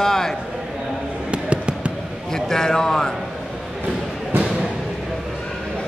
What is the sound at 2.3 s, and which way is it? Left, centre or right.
Speech, centre.